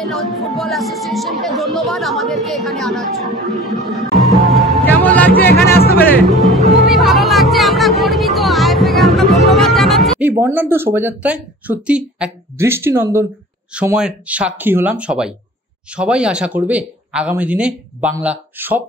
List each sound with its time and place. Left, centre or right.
0.0 s speech: centre
4.5 s music: centre
5.5 s music: left
5.9 s speech: centre
6.9 s music: centre
10.4 s speech: centre